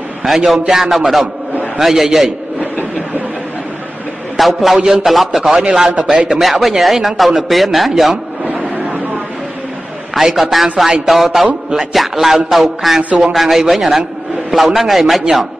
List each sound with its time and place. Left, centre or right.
0.2 s a man's voice: centre
4.4 s a man's voice: centre
6.4 s speech: centre
10.1 s speech: centre